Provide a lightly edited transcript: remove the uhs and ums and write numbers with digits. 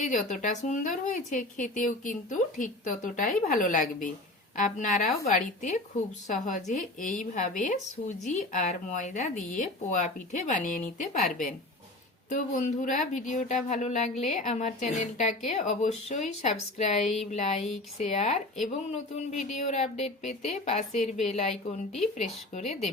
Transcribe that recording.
যতটা সুন্দর হয়েছে খেতেও কিন্তু ঠিক ততটাই ভালো লাগবে। আপনারাও বাড়িতে খুব সহজে এইভাবে সুজি আর ময়দা দিয়ে পোয়া পিঠে বানিয়ে নিতে পারবেন। তো বন্ধুরা, ভিডিওটা ভালো লাগলে আমার চ্যানেলটাকে অবশ্যই subscribe, like, share এবং নতুন ভিডিওর আপডেট পেতে পাশের বেল আইকনটি প্রেস করে দেবেন।